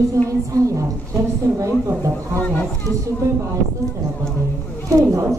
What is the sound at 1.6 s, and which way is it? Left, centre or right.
Speech, right.